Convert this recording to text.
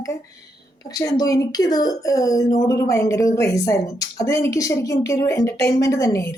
പക്ഷേ എന്തോ എനിക്കിത് ഇതിനോടൊരു ഭയങ്കര ക്രേസായിരുന്നു. അത് എനിക്ക് ശരിക്കും എനിക്കൊരു എന്റർടൈൻമെൻറ്റ് തന്നെയായിരുന്നു.